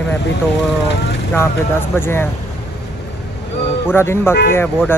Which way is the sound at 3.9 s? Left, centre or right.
Centre.